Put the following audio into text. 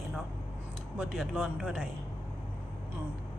เนาะ บ่เดือดร้อนเท่าใด